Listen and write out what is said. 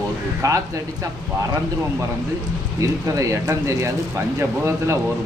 ஒரு காற்று அடித்தா பறந்துருவோம், பறந்து இருக்கிற இடம் தெரியாது. பஞ்சபூதத்தில் ஒரு